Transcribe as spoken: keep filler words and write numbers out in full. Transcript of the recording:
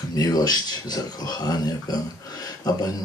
Miłość, zakochanie, aber.